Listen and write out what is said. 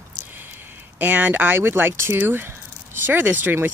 And I would like to share this dream with